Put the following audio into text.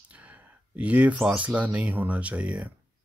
ये फासला नहीं होना चाहिए।